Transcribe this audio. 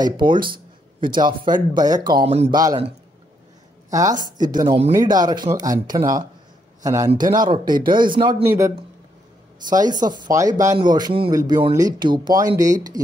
Dipoles which are fed by a common balun. As it is an omnidirectional antenna, an antenna rotator is not needed. Size of 5-band version will be only 2.8